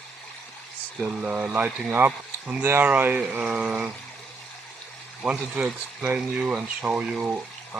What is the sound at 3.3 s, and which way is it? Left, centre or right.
Speech, right.